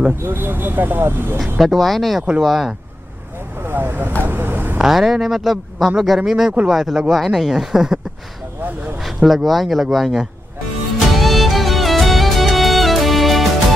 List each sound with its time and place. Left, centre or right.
0.2 s speech: right
1.4 s speech: centre
3.6 s vehicle: right
4.8 s speech: centre
9.0 s speech: centre
11.1 s music: centre